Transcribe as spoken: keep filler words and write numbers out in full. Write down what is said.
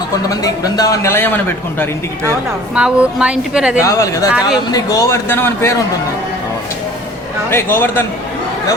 కొంతమంది బృందావన నిలయం అని పెట్టుకుంటారు ఇంటికి పేరు. మా ఊ మా ఇంటి పేరు అదే. రావాలి కదా. చాలా మంది గోవర్ధనం అని పేరు ఉంటుంది. రే గోవర్ధన్.